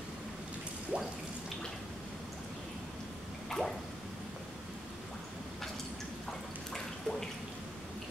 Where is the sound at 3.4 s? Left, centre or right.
Centre.